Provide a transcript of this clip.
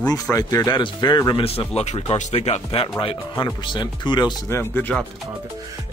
Roof right there, that is very reminiscent of luxury cars. So they got that right 100%. Kudos to them. Good job, Tatonka.